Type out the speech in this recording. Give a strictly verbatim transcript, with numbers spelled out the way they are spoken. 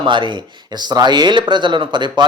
మారి ఇశ్రాయేలు ప్రజలను పరిపాలి.